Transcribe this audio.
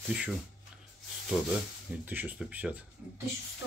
1100, да? Или 1150? 1100.